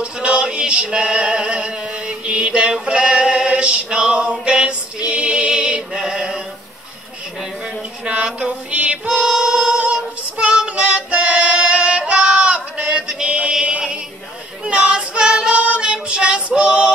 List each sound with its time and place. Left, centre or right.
0.0 s music: right
8.0 s a sound: right
8.5 s music: right
14.6 s child singing: right